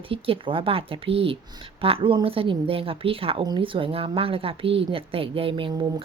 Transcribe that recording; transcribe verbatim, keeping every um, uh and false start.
ที่เจ็ดร้อยบาทจ้ะพี่ พระร่วงเนื้อสนิมแดงค่ะพี่ค่ะองค์นี้สวยงามมากเลยค่ะพี่เนี่ยแตกใยแมงมุม